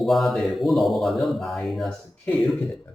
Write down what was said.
5가 되고 넘어가면 마이너스 k 이렇게 됩니다.